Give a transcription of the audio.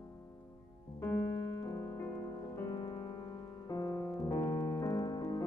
(no speech)